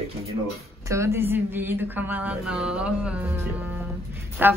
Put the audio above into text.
Aqui de novo. Todo exibido com a mala nova. Tá.